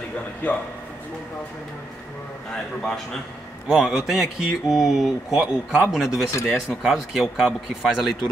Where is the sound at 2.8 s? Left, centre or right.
Centre.